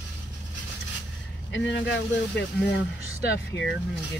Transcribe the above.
And then I got a little bit more stuff here. Let me get